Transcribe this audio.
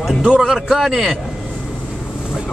الدور غرقانة.